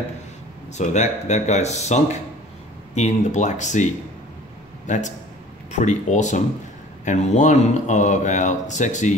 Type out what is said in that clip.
So that guy's sunk in the Black Sea. That's pretty awesome. And one of our sexy